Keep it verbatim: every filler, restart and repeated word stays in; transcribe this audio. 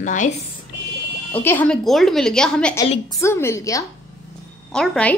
Nice. Okay, हमें gold मिल गया, हमें एलिक्सर मिल गया। ऑलराइट।